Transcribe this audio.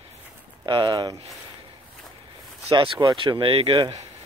Sasquatch Omega.